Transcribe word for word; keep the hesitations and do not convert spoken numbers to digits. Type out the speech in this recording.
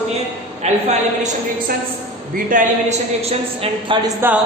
होती है? Alpha elimination reactions, beta elimination reactions and third is the।